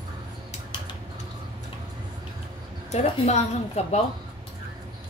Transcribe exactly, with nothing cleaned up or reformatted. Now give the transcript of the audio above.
Sarap maanghang sabaw.